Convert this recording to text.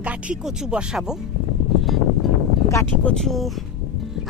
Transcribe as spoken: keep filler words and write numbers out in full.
গাঠি কচু বসাবো। গাঠি কচু।